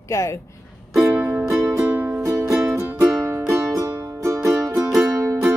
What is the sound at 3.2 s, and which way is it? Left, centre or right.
Music, right.